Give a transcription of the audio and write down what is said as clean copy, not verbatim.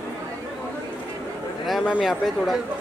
अनया मैम यहाँ पे थोड़ा।